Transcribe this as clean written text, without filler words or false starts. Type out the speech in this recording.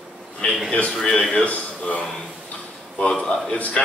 Making history, I guess. But it's kind